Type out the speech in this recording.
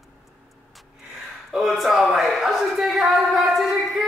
Whole time, like, I should take her ass back to the crib.